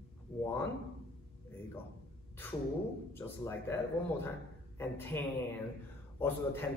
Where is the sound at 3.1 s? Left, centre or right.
Centre.